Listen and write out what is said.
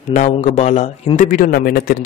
நான் உங்கள் பாலா. இந்த வீடியோ நம்ம என்ன தெரிஞ்சு